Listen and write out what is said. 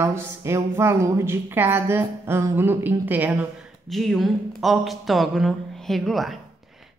É o valor de cada ângulo interno de um octógono regular.